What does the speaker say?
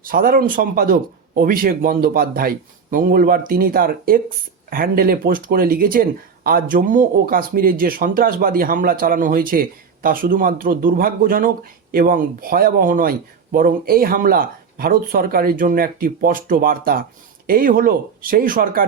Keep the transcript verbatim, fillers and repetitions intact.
সাধারণ সম্পাদক অভিষেক বন্দ্যোপাধ্যায়। মঙ্গলবার তিনি তার এক্স হ্যান্ডেলে পোস্ট করে লিখেছেন, আজ জম্মু ও কাশ্মীরের যে সন্ত্রাসবাদী হামলা চালানো হয়েছে তা শুধুমাত্র দুর্ভাগ্যজনক এবং ভয়াবহ নয়, বরং এই হামলা ভারত সরকারের জন্য একটি স্পষ্ট বার্তা। এই হলো সেই সরকার।